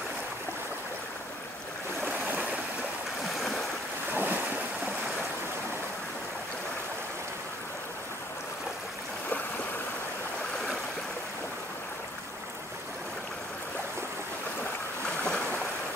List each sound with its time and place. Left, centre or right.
2.0 s stream: right
3.3 s stream: centre
4.1 s waves: right
15.2 s boat: left